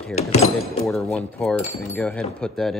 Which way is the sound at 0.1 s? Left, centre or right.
Centre.